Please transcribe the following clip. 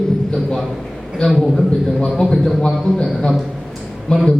จังหวัด อย่างผมนั้นเป๋นจังหวัด พอเป๋นจังหวัดปุ๊บเนี่ยนะครับ มันจะ